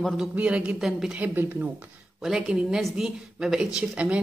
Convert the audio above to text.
برضو كبيرة جدا بتحب البنوك، ولكن الناس دي ما بقتش في أمان.